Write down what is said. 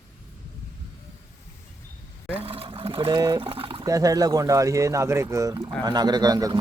तिकडे त्या साईडला गोंडाळ, हे नागरेकर, हा नागरेकरांचाच.